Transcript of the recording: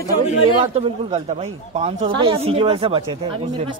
ये बात तो बिल्कुल गलत है भाई, 500 रुपए इसी की वजह से बचे थे उस दिन।